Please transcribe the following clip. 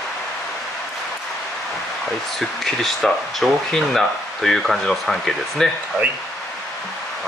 はい、すっきりした上品なという感じの三景ですね。はい。